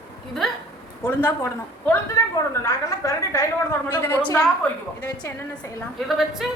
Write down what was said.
இது கொழுந்தா போடணும். கொழுந்துதான் போடணும். நாங்கெல்லாம் பிரண்டி கையில கூட போட மாட்டோம், கொழுந்தா போய்க்குவோம். இதை வச்சு என்னென்ன செய்யலாம்? இதை வச்சு.